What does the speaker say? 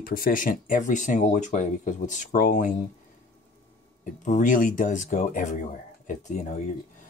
Proficient every single which way, because with scrolling, it really does go everywhere. It, you know,